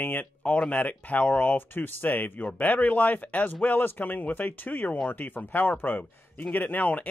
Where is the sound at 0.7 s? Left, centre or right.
Left.